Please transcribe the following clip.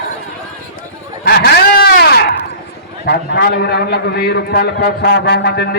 ఆహా! 14 రౌండ్లకు 1000 రూపాయల ప్రోత్సాహ బహుమతి.